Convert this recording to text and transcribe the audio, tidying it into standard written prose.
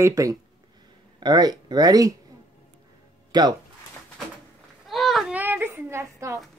Taping. All right, ready? Go. Oh man, this is messed up.